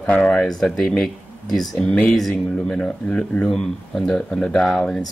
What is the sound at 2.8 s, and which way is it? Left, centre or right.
Speech, left.